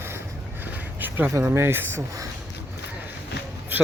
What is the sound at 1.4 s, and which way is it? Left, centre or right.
Speech, right.